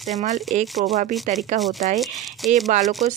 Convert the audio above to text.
इस्तेमाल एक प्रभावी तरीका होता है। ये बालों को।